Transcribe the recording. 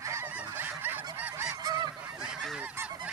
Itu.